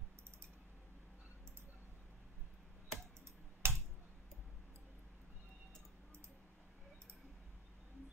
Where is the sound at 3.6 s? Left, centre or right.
Right.